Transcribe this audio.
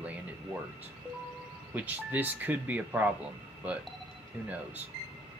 And it worked. Which this could be a problem, but who knows.